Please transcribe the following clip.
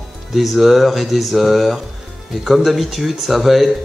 Des heures et des heures. Et comme d'habitude, ça va être